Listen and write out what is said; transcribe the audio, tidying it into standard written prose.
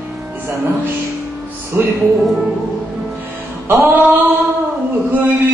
и за нашу судьбу. Ах,